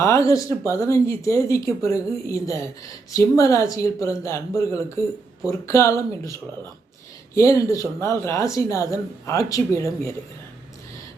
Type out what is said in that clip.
August 15 தேதிக்கு பிறகு இந்த சிம்ம ராசியில் பிறந்த அன்பர்களுக்கு பொற்காலம் என்று சொல்லலாம். ஏன் என்று சொன்னால் ராசிநாதன் ஆட்சி பீடம் ஏறுகிறார்.